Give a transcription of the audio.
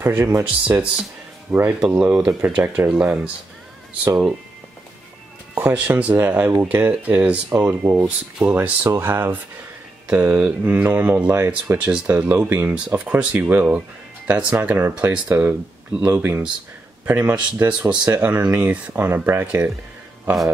Pretty much sits right below the projector lens. So questions that I will get is, oh, will I still have the normal lights, which is the low beams? Of course you will. That's not going to replace the low beams. Pretty much this will sit underneath on a bracket.